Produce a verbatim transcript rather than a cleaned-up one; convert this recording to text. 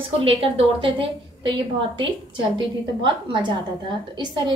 इसको लेकर दौड़ते थे तो ये बहुत तेज चलती थी, तो बहुत मज़ा आता था। तो इस तरह।